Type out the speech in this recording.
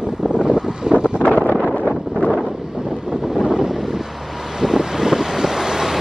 (no speech)